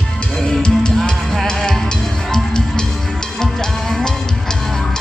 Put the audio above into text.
មិនឆ្អែត មិនឆ្អែត។